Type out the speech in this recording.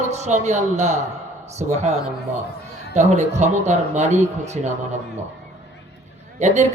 উৎস আমি আল্লাহ। সুবহানাল্লাহ। তাহলে ক্ষমতার মালিক হচ্ছেন আমার আল্লাহ। এদের।